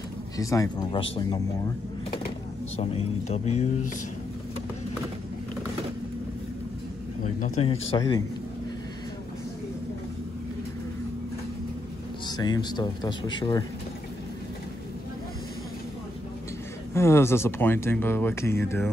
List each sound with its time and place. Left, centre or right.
0.4 s speech: centre
2.8 s speech: centre
7.2 s speech: left
12.3 s speech: centre
16.9 s speech: centre